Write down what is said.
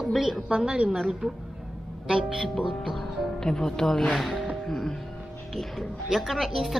Beli umpama 5.000 teh sebotol. Teh botol ya. Gitu. Ya karena.